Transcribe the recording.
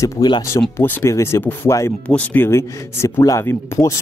Se pou relasyon m pwospere, se pou fwaye m pwospere, se pou lavi m pwospere.